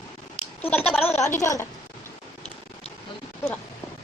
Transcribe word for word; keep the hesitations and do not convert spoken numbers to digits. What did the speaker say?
ఇంకంతా బలం ఉంది, అది అంట. ఇంకా.